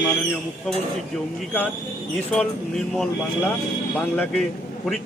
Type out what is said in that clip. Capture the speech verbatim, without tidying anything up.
মাননীয় মুখ্যমন্ত্রীর যে অঙ্গীকার, নিশল নির্মল বাংলা, বাংলাকে।